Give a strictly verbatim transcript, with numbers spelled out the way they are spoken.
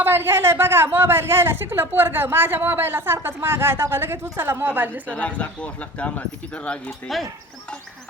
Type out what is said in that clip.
Mobile घ्यायला बघा, mobile घ्यायला शिकलं पोरग. माझ्या मोबाईलला सारखंच माग आहे, तेव्हा लगेच उचलला मोबाईल दिसला. राग दाखवावं लागतं आम्हाला, किती तर राग येते. होय.